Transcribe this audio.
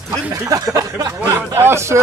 Ah, schön.